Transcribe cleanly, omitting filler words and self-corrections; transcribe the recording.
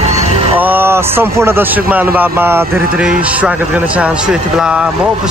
सम्पूर्ण दर्शक महानुभावमा धेरै धेरै स्वागत गर्न चाहन्छु। यति बेला म।